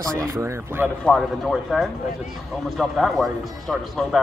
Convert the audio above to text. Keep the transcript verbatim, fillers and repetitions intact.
Tesla for an airplane. Let it fly to the north end as it's almost up that way. It's starting to slow back.